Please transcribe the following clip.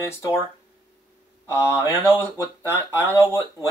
Store. I don't know what.